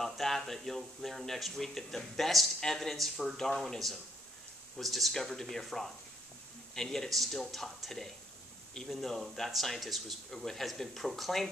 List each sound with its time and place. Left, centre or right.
0.0 s speech: centre